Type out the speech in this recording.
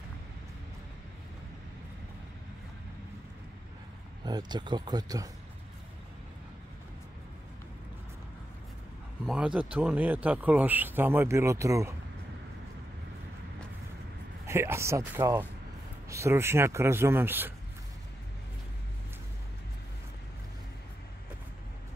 Eto kako je to. Mada tu nije tako loše, tamo je bilo trulo. Ja sad kao stručnjak razumem se.